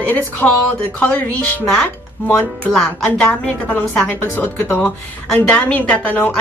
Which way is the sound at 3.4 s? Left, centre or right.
Centre.